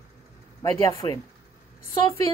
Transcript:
My dear friend, solving.